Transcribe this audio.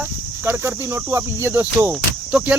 કડકડતી નોટું આપી દઈએ દોસ્તો. તો કે.